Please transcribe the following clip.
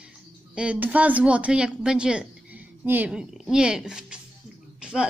2 złote, jak będzie. Nie, nie,